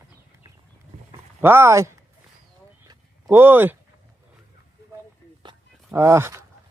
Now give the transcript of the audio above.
ভাই কই? আহ।